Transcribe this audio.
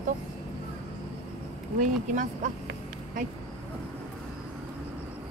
と上に行きますか。はい。